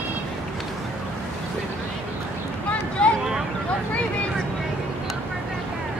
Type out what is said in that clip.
Come on, Jake. No freebies.